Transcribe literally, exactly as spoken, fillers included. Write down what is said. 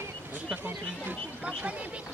Видишь, как он кричит? Кричит.